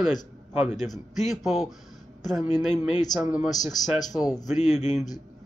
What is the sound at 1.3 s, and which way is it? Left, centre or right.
Speech, centre.